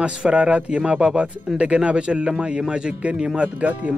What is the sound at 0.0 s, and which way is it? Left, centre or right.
Speech, right.